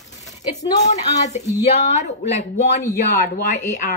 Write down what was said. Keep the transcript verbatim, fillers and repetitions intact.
It's known as yard, like one yard, Y A R.